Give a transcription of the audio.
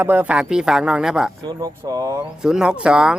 เบอร์ฝากพี่ฝากน้องนะพ่อ 062 062